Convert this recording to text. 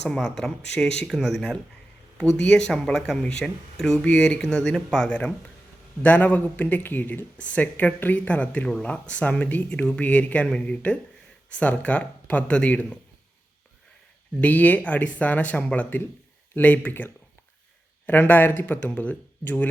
മാത്രം ശേഷിക്കുന്നതിനാൽ പുതിയ ശമ്പള കമ്മീഷൻ രൂപീകരിക്കുന്നതിന് പകരം ധനവകുപ്പിന്റെ കീഴിൽ സെക്രട്ടറി തലത്തിലുള്ള സമിതി രൂപീകരിക്കാൻ വേണ്ടിയിട്ട് സർക്കാർ പദ്ധതിയിടുന്നു. DA അടിസ്ഥാന ശമ്പളത്തിൽ ലയിപ്പിക്കൽ. 2019 ജൂലൈ.